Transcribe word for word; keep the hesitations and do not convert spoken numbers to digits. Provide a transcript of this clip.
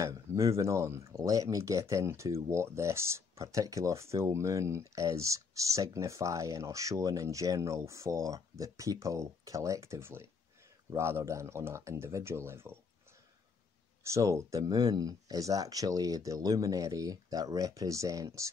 Now, moving on, let me get into what this particular full moon is signifying or showing in general for the people collectively, rather than on an individual level. So, the moon is actually the luminary that represents